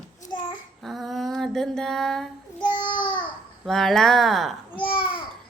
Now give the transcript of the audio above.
ആ, അതെന്താ? വള.